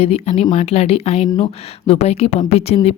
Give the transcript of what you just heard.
అని మాట్లాడి ఆయన్ను దుబాయ్కి పంపించింది.